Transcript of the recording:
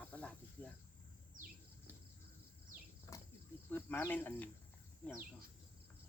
ประหลาดเสีย ปึ๊บมาแม่นอันอหย่างก็